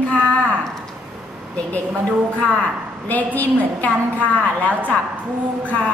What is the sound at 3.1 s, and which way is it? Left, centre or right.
Speech, left.